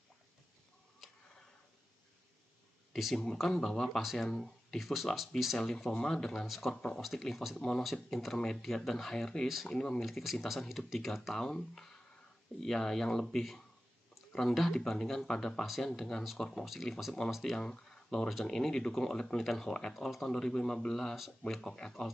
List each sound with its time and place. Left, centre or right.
2.9 s a sound: centre
3.3 s speech: centre
6.7 s speech: centre
8.4 s speech: centre
10.0 s speech: centre
11.3 s speech: centre
15.6 s speech: centre
17.6 s speech: centre